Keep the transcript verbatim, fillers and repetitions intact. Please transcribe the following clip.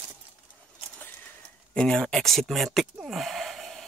Ini yang Exit Matic.